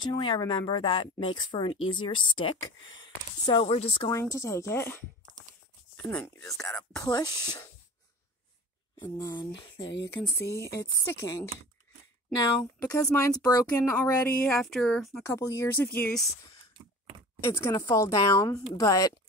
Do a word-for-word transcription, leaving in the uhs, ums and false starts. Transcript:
I remember that makes for an easier stick. So we're just going to take it, and then you just gotta push, and then there you can see it's sticking. Now, because mine's broken already after a couple years of use, it's gonna fall down, but